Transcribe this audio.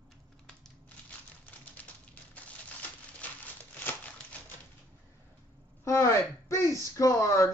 All right, base card.